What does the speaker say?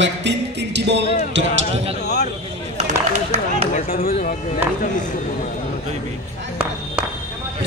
3, তিনটি ball dot ball.